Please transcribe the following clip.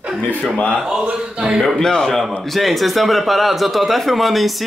Me filmar no meu pijama. Não. Gente, vocês estão preparados? Eu tô até filmando em cima.